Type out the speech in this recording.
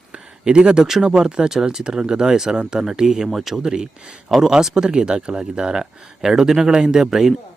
ಇದೀಗ ದಕ್ಷಿಣ ಭಾರತದ ಚಲನಚಿತ್ರರಂಗದ ಹೆಸರಾಂತ ನಟಿ ಹೇಮಾ ಚೌಧರಿ ಅವರು ಆಸ್ಪತ್ರೆಗೆ ದಾಖಲಾಗಿದ್ದಾರೆ. 2 ದಿನಗಳ ಹಿಂದೆ ಬ್ರೈನ್.